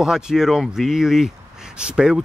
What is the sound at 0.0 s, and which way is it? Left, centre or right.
Speech, centre.